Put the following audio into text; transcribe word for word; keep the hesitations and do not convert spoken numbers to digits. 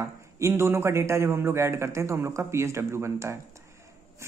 इन दोनों का डेटा जब हम लोग ऐड करते हैं तो हम लोग का P S W बनता है।